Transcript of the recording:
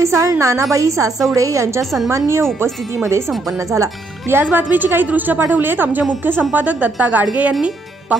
मिसाळ नानाबाई सासवडे यांच्या सन्माननीय उपस्थितीमध्ये संपन्न झाला. याच बातमीची काही दृश्य पाठवली आहेत आमचे मुख्य संपादक दत्ता गाडगे यांनी.